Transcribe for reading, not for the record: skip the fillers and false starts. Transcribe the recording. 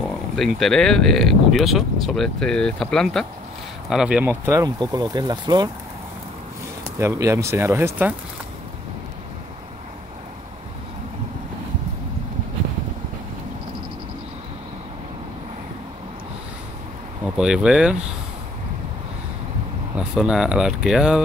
De interés, de curioso sobre esta planta. Ahora os voy a mostrar un poco lo que es la flor. Voy a enseñaros esta. Como podéis ver, la zona arqueada.